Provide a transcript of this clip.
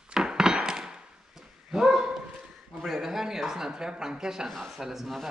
Vad blev det här nere? Såna här träplankor sen alltså? Eller såna där?